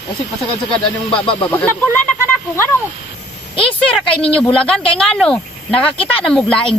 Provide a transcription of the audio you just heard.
Kasi pasagad-sagad ani mong baba ba. Ug nagpula na kanako nganong easy ra kay ninyo bulagan kay ngano? Nakakita na muglaing.